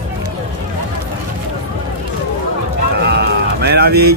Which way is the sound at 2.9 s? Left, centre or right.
Right.